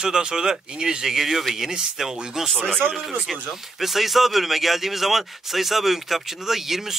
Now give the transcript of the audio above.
Sorudan sonra da İngilizce geliyor ve yeni sisteme uygun sorular geliyor tabii Sayısal bölüm nasıl ki. hocam? Ve sayısal bölüme geldiğimiz zaman sayısal bölüm kitapçığında da 20